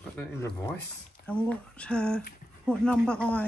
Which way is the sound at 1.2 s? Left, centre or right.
Centre.